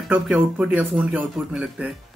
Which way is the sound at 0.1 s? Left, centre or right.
Centre.